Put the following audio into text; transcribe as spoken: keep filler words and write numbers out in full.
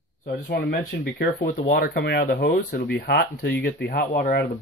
So I just want to mention, be careful with the water coming out of the hose. It'll be hot until you get the hot water out of the